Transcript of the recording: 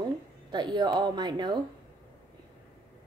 That you all might know.